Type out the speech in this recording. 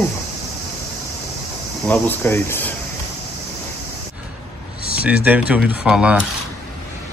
Vamos lá buscar eles. Vocês devem ter ouvido falar.